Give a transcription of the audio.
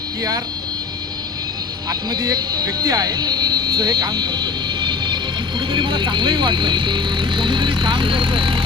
की यार, आतमध्ये एक व्यक्ती आहे जो हे काम करतोय. पण कुठेतरी मला चांगलंही वाटलं की कोणीतरी काम करतोय.